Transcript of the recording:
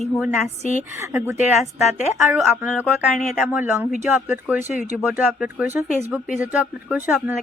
বিহু নাচি গোটেই ৰাস্তাতে। আৰু আপোনালোকৰ কাৰণে এটা মই long video upload কৰিছোঁ, ইউটিউবতো আপলোড কৰিছোঁ, ফেচবুক পেজতো আপলোড কৰিছোঁ, আপোনালোকে।